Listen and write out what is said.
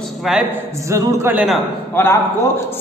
Subscribe जरूर कर लेना और आपको।